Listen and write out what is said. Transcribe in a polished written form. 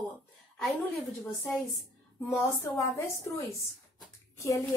Aí no livro de vocês mostra o avestruz, que ele